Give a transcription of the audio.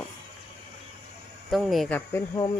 ตรงนี้ก็เป็นฮ่ม